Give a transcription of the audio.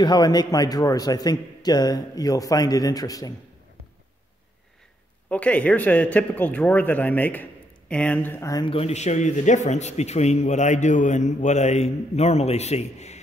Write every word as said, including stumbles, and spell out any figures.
How I make my drawers. I think uh, you'll find it interesting. Okay, here's a typical drawer that I make, and I'm going to show you the difference between what I do and what I normally see.